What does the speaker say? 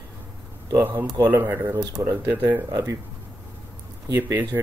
तो हम column header में इसको रख देते हैं। अभी ये पेज।